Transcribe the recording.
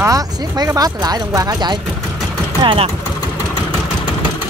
Đó, siết mấy cái bát lại đàng hoàng hả chạy? Cái này nè.